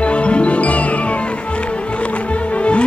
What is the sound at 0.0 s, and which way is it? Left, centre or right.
Music, left.